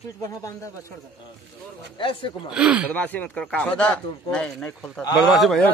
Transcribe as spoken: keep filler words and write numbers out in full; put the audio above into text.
पीठ बढ़ा बांधा बस छोड़ दे। ऐसे कुमार बदमाशी मत करो काम। नहीं नहीं खोलता। बदमाशी।